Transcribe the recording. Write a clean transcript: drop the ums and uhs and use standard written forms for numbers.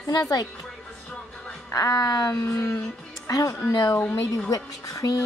Then I was like, I don't know, maybe whipped cream.